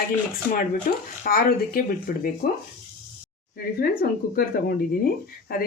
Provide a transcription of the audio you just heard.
ಹಾಗೆ ಮಿಕ್ಸ್ ಮಾಡಿಬಿಟ್ಟು ಆರೋದಕ್ಕೆ ಬಿಟ್ಬಿಡಬೇಕು. ನೋಡಿ ಫ್ರೆಂಡ್ಸ್, ಒಂದು ಕುಕ್ಕರ್ ತೊಗೊಂಡಿದ್ದೀನಿ. ಅದಕ್ಕೆ.